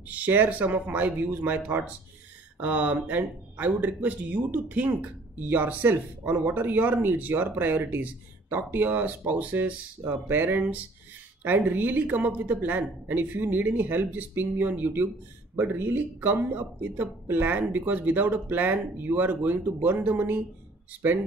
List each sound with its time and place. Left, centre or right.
0.1 s speech: right